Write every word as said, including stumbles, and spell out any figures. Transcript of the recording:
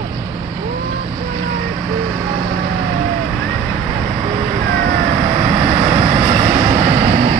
(no speech)